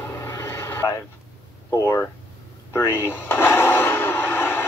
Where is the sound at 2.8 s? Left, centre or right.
Left.